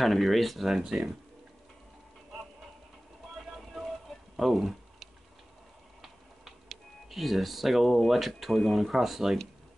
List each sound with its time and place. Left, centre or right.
0.0 s speech: centre
3.4 s a sound: centre
6.0 s speech: centre